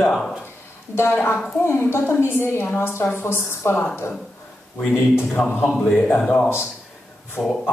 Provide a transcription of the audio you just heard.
Out. Dar acum toată mizeria noastră a fost spălată. We need to come humbly and ask for